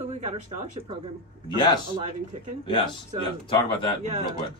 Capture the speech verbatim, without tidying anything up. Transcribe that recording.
We got our scholarship program uh, Yes. alive and kicking. Yes. So, yeah. Talk about that yeah. real quick.